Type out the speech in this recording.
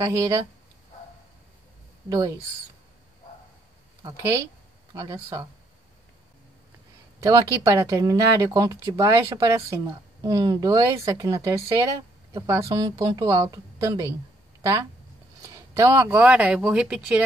Carreira 2, ok? Olha só. Então, aqui para terminar, eu conto de baixo para cima. 1, 2, aqui na terceira, eu faço um ponto alto também, tá? Então, agora eu vou repetir.